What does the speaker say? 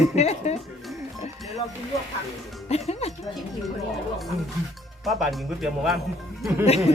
เดี๋ยวเรากินลวกผัก คิดหิวพอดีลวกผัก ป้าป่านกินก๋วยเตี๋ยวหมู่บ้าน